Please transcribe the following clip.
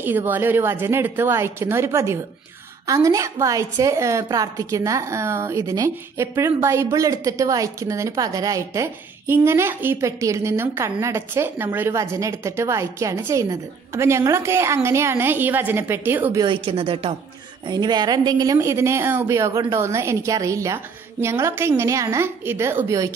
ഇതുപോലെ ഒരു വചനം എടുത്ത് വായിക്കുന്ന ഒരു പതിവ്. അങ്ങനെ വായിച്ച് പ്രാർത്ഥിക്കുന്ന ഇതിന് എപ്പോഴും ബൈബിൾ എടുത്തിട്ട് വായിക്കുന്നതിന് പകരമായിട്ട് ഇങ്ങനെ ഈ പെട്ടിയിൽ നിന്നും കണ്ണടച്ച് നമ്മളൊരു വചനം എടുത്തിട്ട് വായിക്കുകയാണ് ചെയ്യുന്നത്. അപ്പം ഞങ്ങളൊക്കെ അങ്ങനെയാണ് ഈ വചനപ്പെട്ടി ഉപയോഗിക്കുന്നത് കേട്ടോ. ഇനി വേറെ എന്തെങ്കിലും ഇതിന് ഉപയോഗമുണ്ടോ എന്ന് എനിക്കറിയില്ല. ഞങ്ങളൊക്കെ ഇങ്ങനെയാണ് ഇത് ഉപയോഗിക്കുന്നത്.